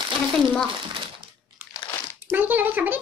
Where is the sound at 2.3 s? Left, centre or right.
Right.